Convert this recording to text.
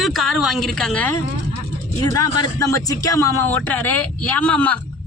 Car வாங்கியிருக்காங்க. இதுதான் பாரு, நம்ம சிக்கா மாமா ஓட்டுறாரு. ஏன் மாமா?